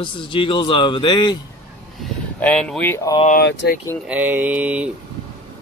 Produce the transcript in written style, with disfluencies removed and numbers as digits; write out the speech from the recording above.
Mrs. Jiggles over there, and we are taking a